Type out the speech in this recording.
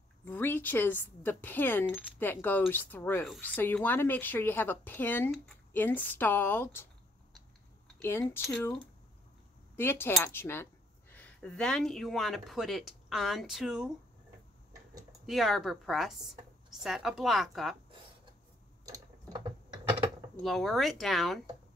Reaches the pin that goes through. So you want to make sure you have a pin installed into the attachment. Then you want to put it onto the ArborPress, set a block up, lower it down.